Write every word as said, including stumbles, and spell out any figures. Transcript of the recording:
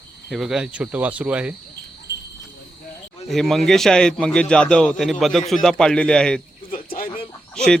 हे बघा, हे छोटं वासरू आहे. हे मंगेश आहेत, मंगेश जाधव. त्यांनी बदक सुद्धा पाळलेले आहेत. शेत.